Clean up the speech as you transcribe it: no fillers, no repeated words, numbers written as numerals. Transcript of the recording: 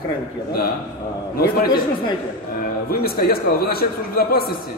Охранник я, да? Да. Но Вы это смотрите, точно знаете? Вы мне сказали, я сказал, вы начальник службы безопасности?